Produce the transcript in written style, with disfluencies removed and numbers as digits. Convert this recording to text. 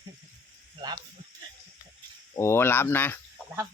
รับ โอ้ รับนะ รับ